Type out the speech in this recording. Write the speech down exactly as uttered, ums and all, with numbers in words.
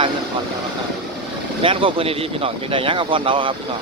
เงินผ่อนราคา แม่นก็เพิ่นดีพี่น้องอยากได้หยังก็ผ่อนเอาครับพี่น้อง